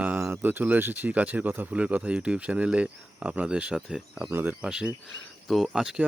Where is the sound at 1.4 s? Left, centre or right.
Right.